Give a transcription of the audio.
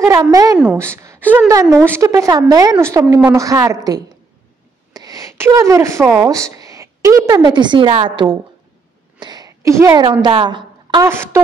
Γραμμένους, ζωντανούς και πεθαμένους στο μνημονοχάρτη. Και ο αδερφός είπε με τη σειρά του: «Γέροντα, αυτό